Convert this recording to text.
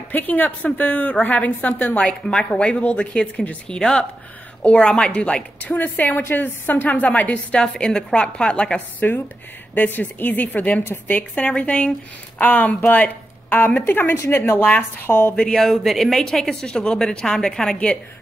Picking up some food or having something like microwavable the kids can just heat up. Or I might do like tuna sandwiches. Sometimes I might do stuff in the crock pot like a soup that's just easy for them to fix and everything. But I think I mentioned it in the last haul video that it may take us just a little bit of time to kind of get